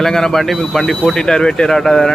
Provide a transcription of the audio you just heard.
తెలంగాణ బండి. మీకు బండి 14 టైర్ పెట్టారట.